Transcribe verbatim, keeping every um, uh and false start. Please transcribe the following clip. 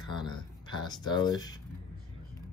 Kinda pastelish.